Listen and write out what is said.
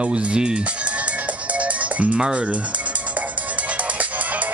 Murder.